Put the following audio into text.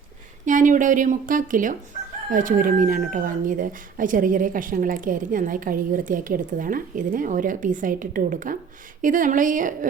ഞാനിവിടെ ഒരു 3/4 കിലോ ചൂരമീനാണ് കേട്ടോ വാങ്ങിയത്. അത് ചെറിയ ചെറിയ കഷ്ണങ്ങളാക്കി അരിഞ്ഞ് നന്നായി കഴുകി വൃത്തിയാക്കി എടുത്തതാണ്. ഇതിനെ ഓരോ പീസായിട്ട് ഇട്ട് കൊടുക്കാം. ഇത് നമ്മൾ ഈ